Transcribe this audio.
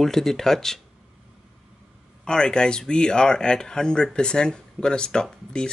Cool to the touch. Alright guys, we are at 100%. I'm gonna stop the